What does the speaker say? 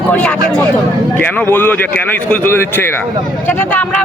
করি আগের মতো। কেন বললো যে কেন স্কুল তুলে দিচ্ছে এরা? সেটা তো আমরা।